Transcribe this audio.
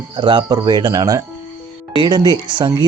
Wrapper വേടനാണ്. വേടന്റെ സംഗീത.